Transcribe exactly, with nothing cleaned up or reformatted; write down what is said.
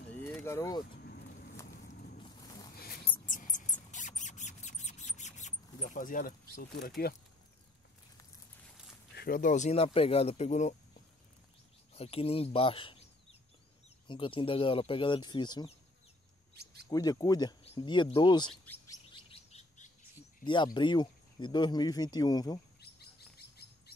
Aí, garoto. E rapaziada, soltura aqui, ó. Xodózinho na pegada, pegou no... aqui embaixo. Um cantinho da gaiola, pegada difícil, viu? Cuida, cuida. Dia doze de abril de dois mil e vinte e um, viu?